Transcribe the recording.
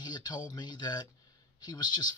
He had told me that he was just